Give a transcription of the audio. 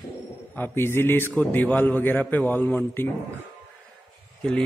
आप इजीली इसको दीवार वगैरह पे वॉल माउंटिंग के लिए।